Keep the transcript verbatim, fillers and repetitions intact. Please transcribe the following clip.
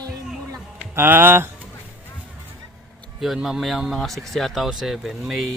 Bulak. Ah. Yun, mamayang mga six yata o seven, may.